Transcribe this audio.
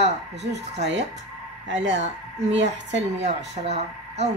2 دقائق على 100 حتى ل 110 او.